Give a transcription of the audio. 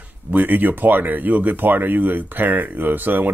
With your partner, you're a good partner, you're a good parent, your son,